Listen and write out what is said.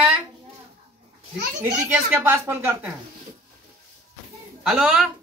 नीतिकेश के पास फोन करते हैं। हेलो।